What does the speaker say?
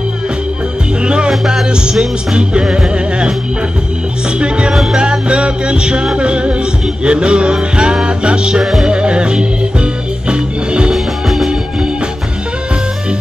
Nobody seems to care. Speaking of bad luck and troubles, you know I've had my share.